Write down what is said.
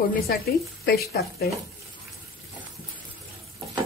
फोडणीसाठी paste टाकते.